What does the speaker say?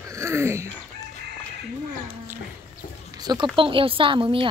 ສຸກະປົງເອລຊາບໍ່ມີຫວ